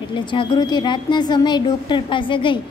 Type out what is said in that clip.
એટલે જાગૃતિ રાતના સમયે ડૉક્ટર પાસે ગઈ.